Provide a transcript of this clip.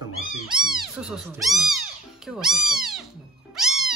そうそうそう、今日はちょっと。